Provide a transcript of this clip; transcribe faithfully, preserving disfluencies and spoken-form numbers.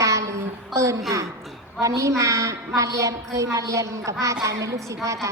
หรือเปิ้ลค่ะ วันนี้มามาเรียนเคยมาเรียนกับพระอาจารย์เป็นลูกศิษย์พระอาจารย์